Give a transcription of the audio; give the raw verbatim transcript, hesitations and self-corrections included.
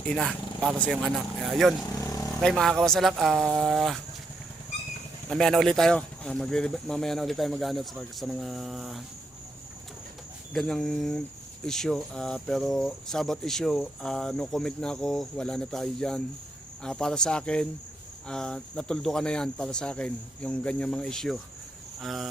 Ina para sa iyong anak. Kaya yun. Okay mga kawasalak, ah mamaya na ulit tayo. Ah, magre- mamaya na ulit tayo mag-ano sa, sa mga ganyang issue. Ah, pero sa about issue, ah, no comment na ako, wala na tayo dyan. Ah, para sa akin, ah, natuldo ka na yan para sa akin, yung ganyang mga issue. Ah,